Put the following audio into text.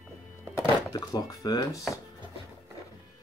The clock first.